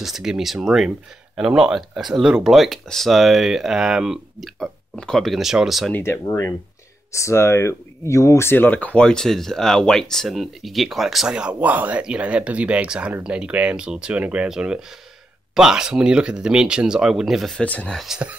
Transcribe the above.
Just to give me some room. And I'm not a little bloke, so I'm quite big in the shoulders, so I need that room. So you will see a lot of quoted weights, and you get quite excited, like, wow, that, you know, that bivvy bag's 180 grams or 200 grams or whatever. But when you look at the dimensions, I would never fit in it.